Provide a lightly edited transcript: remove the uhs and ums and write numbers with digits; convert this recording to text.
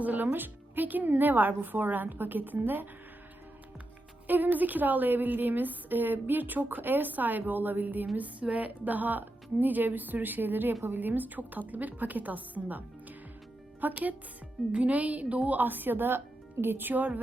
Hazırlamış. Peki ne var bu For Rent paketinde? Evimizi kiralayabildiğimiz, birçok ev sahibi olabildiğimiz ve daha nice bir sürü şeyleri yapabildiğimiz çok tatlı bir paket aslında. Paket Güneydoğu Asya'da geçiyor.